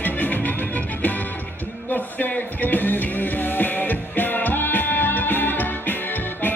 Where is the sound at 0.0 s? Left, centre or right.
Left.